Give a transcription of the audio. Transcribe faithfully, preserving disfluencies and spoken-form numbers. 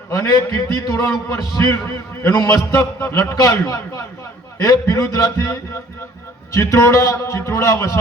અને કીર્તિ તોરણ ઉપર શિર, એનું મસ્તક લટકાવ્યું. એ પિલુદ્રાથી ચિત્રોડા, ચિત્રોડા.